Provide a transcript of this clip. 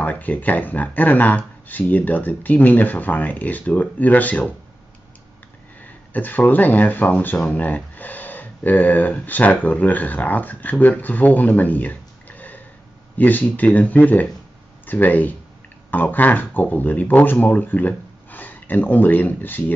Dadelijk kijkt naar RNA, zie je dat de thymine vervangen is door uracil. Het verlengen van zo'n suikerruggengraat gebeurt op de volgende manier. Je ziet in het midden twee aan elkaar gekoppelde ribosemoleculen en onderin zie je